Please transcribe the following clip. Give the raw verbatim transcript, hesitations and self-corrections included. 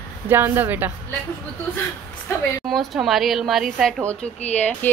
जान दो बेटा। ले खुशबू तू। ऑलमोस्ट हमारी अलमारी सेट हो चुकी है।